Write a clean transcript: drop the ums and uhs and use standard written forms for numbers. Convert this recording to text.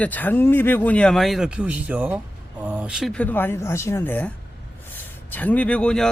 장미 베고니아 많이들 키우시죠. 실패도 많이들 하시는데 장미 베고니아.